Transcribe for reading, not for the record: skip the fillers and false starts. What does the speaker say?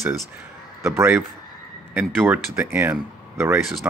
The brave endure to the end. The race is not.